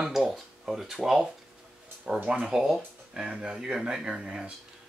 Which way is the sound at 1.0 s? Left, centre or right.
Centre.